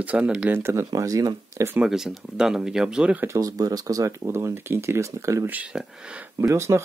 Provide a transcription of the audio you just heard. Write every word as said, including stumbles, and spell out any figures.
Специально для интернет-магазина F-Magazine. В данном видеообзоре хотелось бы рассказать о довольно-таки интересных колеблющихся блеснах.